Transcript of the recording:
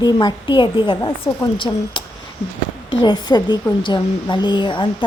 ఇది మట్టి అది కదా, సో కొంచెం డ్రెస్ అది కొంచెం మళ్ళీ అంతా.